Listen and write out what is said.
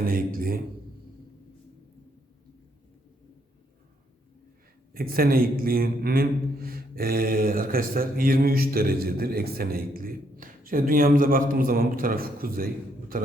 Eğikliği. Eksen eğikliğinin arkadaşlar 23 derecedir eksen eğikliği. Şöyle dünyamıza baktığımız zaman bu tarafı kuzey, bu tarafı